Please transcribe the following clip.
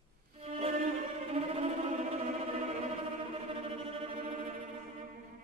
(no speech)